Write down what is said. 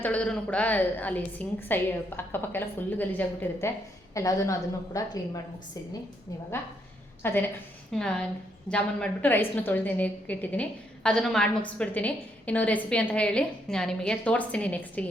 ತೊಳೆದ್ರೂ ಕೂಡ ಅಲ್ಲಿ ಸಿಂಕ್ ಅಕ್ಕಪಕ್ಕ ಎಲ್ಲ ಫುಲ್ ಗಲೀಜಾಗ್ಬಿಟ್ಟಿರುತ್ತೆ. ಎಲ್ಲದನ್ನು ಅದನ್ನು ಕೂಡ ಕ್ಲೀನ್ ಮಾಡಿ ಮುಗಿಸಿದ್ದೀನಿ. ಇವಾಗ ಅದೇ ಜಾಮೂನ್ ಮಾಡಿಬಿಟ್ಟು ರೈಸ್ನು ತೊಳೆದಿನಿ ಇಟ್ಟಿದ್ದೀನಿ, ಅದನ್ನು ಮಾಡಿ ಮುಗಿಸ್ಬಿಡ್ತೀನಿ. ಇನ್ನು ರೆಸಿಪಿ ಅಂತ ಹೇಳಿ ನಾನು ನಿಮಗೆ ತೋರಿಸ್ತೀನಿ ನೆಕ್ಸ್ಟಿಗೆ.